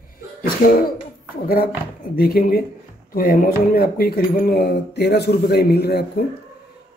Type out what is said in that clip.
इसका अगर आप देखेंगे तो अमेज़न में आपको ये करीबन 1300 रुपये का ये मिल रहा है आपको।